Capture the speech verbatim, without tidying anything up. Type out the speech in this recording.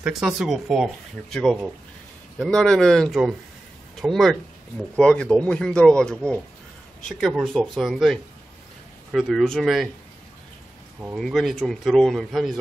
텍사스 고포 육지거북, 옛날에는 좀 정말 뭐 구하기 너무 힘들어 가지고 쉽게 볼 수 없었는데 그래도 요즘에 어, 은근히 좀 들어오는 편이죠.